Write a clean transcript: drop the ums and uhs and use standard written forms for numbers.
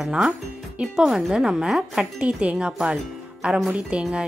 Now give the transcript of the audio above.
இப்போ வந்து நம்ம கட்டி தேங்காய் பால் அரை மூடி தேங்காய்.